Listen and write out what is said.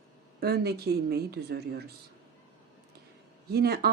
Öndeki ilmeği düz örüyoruz. Yine.